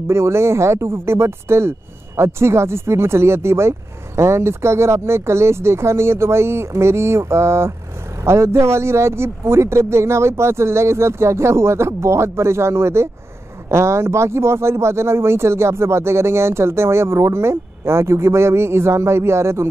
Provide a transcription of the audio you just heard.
भी नहीं बोलेंगे, है 250 बट स्टिल अच्छी खासी स्पीड में चली जाती है बाइक। एंड इसका अगर आपने कलेश देखा नहीं है तो भाई मेरी अयोध्या वाली राइड की पूरी ट्रिप देखना भाई, पता चल जाएगा इसके साथ क्या क्या हुआ था, बहुत परेशान हुए थे। एंड बाकी बहुत सारी बातें ना अभी वहीं चल के आपसे बातें करेंगे। एंड चलते हैं भाई अब रोड में, क्योंकि भाई अभी ईजान भाई भी आ रहे हैं तो।